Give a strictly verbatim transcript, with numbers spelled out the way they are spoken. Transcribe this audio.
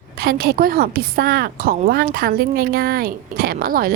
แพนเค้กกล้วยหอมพิซซ่าของว่างทานเล่นง่ายๆ แถมอร่อย